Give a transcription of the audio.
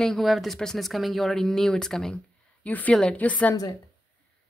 Whoever this person is coming, you already knew it's coming. You feel it, you sense it.